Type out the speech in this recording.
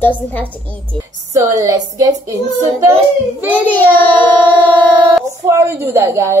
Doesn't have to eat it. So let's get into the video. Before we do that, guys,